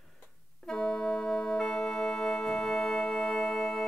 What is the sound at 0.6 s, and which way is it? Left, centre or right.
Organ, centre.